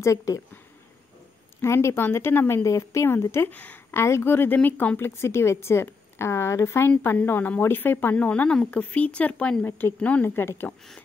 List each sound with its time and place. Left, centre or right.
0.0 s speech: left
1.6 s speech: left
2.6 s speech: left
4.6 s speech: left
7.2 s speech: left
8.3 s speech: centre
9.7 s speech: left
9.9 s speech: centre
10.2 s speech: left